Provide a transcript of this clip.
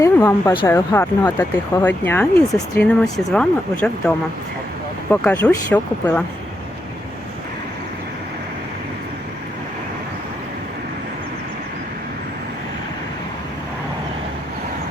Вам бажаю гарного та тихого дня і зустрінемося з вами уже вдома. Покажу, що купила.